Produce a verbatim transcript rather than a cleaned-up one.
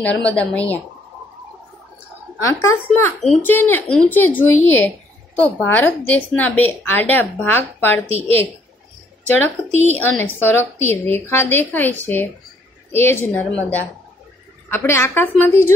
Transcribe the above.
નર્મદા મૈયા. આકાશમાં ઊંચે ને ઊંચે જોઈએ તો ભારત દેશના બે આડા ભાગ પાડતી એક ચળકતી અને સરકતી રેખા દેખાય છે, એ જ નર્મદા. આપણે આકાશમાંથી.